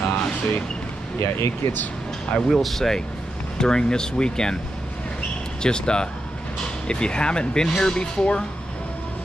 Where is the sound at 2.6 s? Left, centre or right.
Centre.